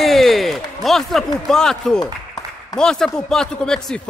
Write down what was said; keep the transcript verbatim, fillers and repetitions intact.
Mostra pro Pato! Mostra pro Pato como é que se faz.